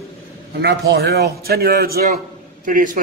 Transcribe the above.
I'm not Paul Harrell. 10 yards though, 38.